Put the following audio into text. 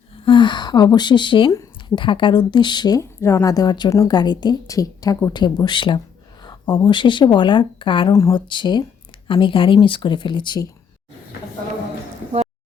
অবশেষে ঢাকার উদ্দেশ্যে রওনা দেওয়ার জন্য গাড়িতে ঠিকঠাক উঠে বসলাম। অবশেষে বলার কারণ হচ্ছে আমি গাড়ি মিস করে ফেলেছি।